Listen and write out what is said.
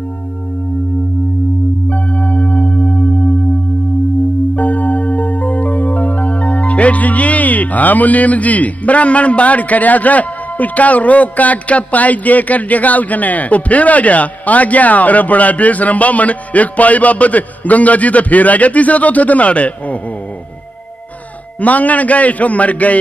सेठ जी। हाँ मुनीम जी। ब्राह्मण बाहर खड़्या सै, उसका रोग काट के पाई देकर जगा उसने। वो फेर आ गया? आ गया। अरे बड़ा बेशरम बामण, एक पाई बाबत गंगा जी तै फेर आ गया तीसरे चौथे दिन आड़े। ओहो। मांगण गए सो मर गए।